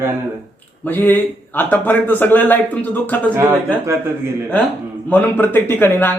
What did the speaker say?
म्हणजे आतापर्यंत सगळं लाईफ तुमचं दुःखातच गेलंय का? दुःखातच गेले. हं? म्हणून प्रत्येक ठिकाणी.